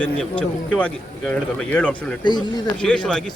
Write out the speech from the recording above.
ಮುಖ್ಯವಾಗಿ ಈಗ ಹೇಳಿದಲ್ಲ, ಏಳು ಅಂಶಗಳನ್ನ ಇಟ್ಕೊಂಡು ವಿಶೇಷವಾಗಿ.